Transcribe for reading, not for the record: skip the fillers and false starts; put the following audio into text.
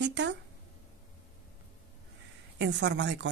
En forma de